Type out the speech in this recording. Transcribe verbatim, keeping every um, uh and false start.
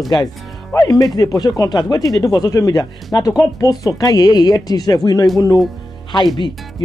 Guys, why you make the pursue contract? Wetin they do for social media na to come post some kind yeye yeye thing sef wey you no even know how e be.